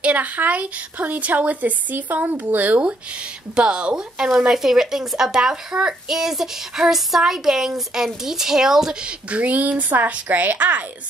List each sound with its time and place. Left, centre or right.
0.0 s speech: right
3.5 s speech: centre
9.3 s speech: right